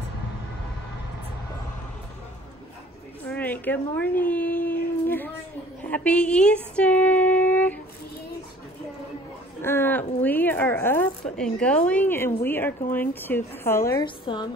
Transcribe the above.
All right, good morning. Good morning. Happy Easter. Happy Easter. We are up and going, and we are going to color some